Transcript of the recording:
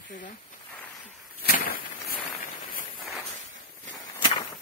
Şöyle.